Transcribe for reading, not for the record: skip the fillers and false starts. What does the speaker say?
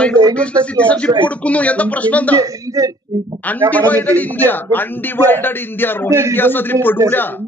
മൈനോറിറ്റീസിന് citizenship കൊടുക്കുന്നു. എന്താ പ്രശ്നം? എന്താ? Undivided India, undivided India. Rohingyas അതിൽ പെടൂല.